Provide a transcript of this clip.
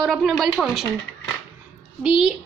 Openable function. The